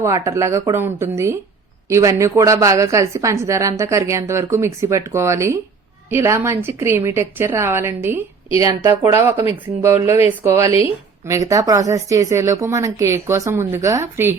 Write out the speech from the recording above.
Water లాగా కూడా ఉంటుంది. ఇవన్నీ కూడా బాగా కలిసి పంచదార అంతా కరిగేంత వరకు మిక్సీ పట్టుకోవాలి. ఇలా మంచి క్రీమీ టెక్చర్ రావాలండి. ఇదంతా కూడా ఒక మిక్సింగ్ బౌల్లో వేసుకోవాలి. మిగతా ప్రాసెస్ చేసేలోపు మనం కేక్ కోసం ముందుగా ఫ్రీ